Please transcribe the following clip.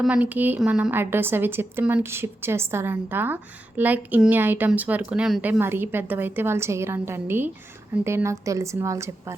మనకి మనం అడ్రస్ అవి చెప్తే మనకి షిఫ్ట్ చేస్తారంట. లైక్ ఇన్ని ఐటమ్స్ వరకునే ఉంటాయి, మరీ పెద్దవైతే వాళ్ళు చేయరంటండి. అంటే నాకు తెలిసిన వాళ్ళు చెప్పారు.